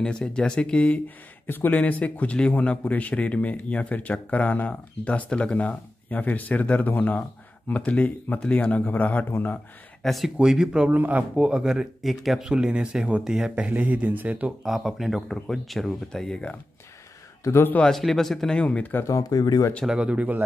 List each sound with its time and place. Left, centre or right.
0.0 s speech: centre; by 9.3 s left
10.0 s speech: centre
10.4 s speech: centre
10.9 s speech: right
11.3 s speech: centre
12.0 s speech: centre
12.4 s speech: centre
13.7 s speech: right
14.6 s speech: centre
17.4 s a man's voice: left
17.8 s speech: centre
18.8 s speech: left
19.9 s speech: right